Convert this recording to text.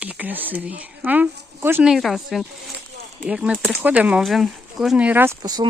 Який красивий. А? Кожний раз він, як ми приходимо, він кожний раз по-своєму.